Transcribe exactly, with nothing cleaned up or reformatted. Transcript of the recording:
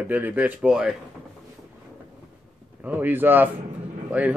Billy Bitch Boy. Oh, he's off playing.